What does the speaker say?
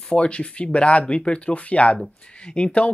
Forte, fibrado, hipertrofiado. Então,